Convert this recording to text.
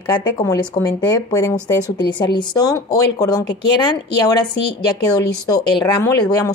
Como les comenté, pueden ustedes utilizar listón o el cordón que quieran. Y ahora sí, ya quedó listo el ramo. Les voy a mostrar.